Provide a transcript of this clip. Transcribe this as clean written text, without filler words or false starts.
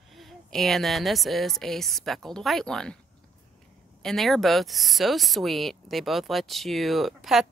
And then this is a speckled white one. And they are both so sweet. They both let you pet